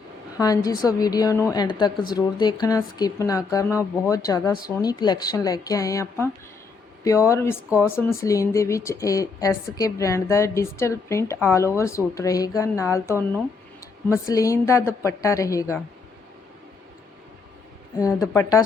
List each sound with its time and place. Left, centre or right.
0.3 s a woman's voice: centre
18.3 s a woman's voice: centre